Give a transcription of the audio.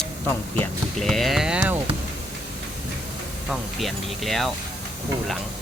ต้องเปลี่ยนอีกแล้ว ต้องเปลี่ยนอีกแล้ว คู่หลัง